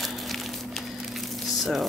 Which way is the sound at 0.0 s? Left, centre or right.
Centre.